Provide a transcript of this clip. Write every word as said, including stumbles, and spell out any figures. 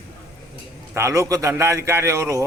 Taluk ದಂಡಾಧಿಕಾರಿಯವರು.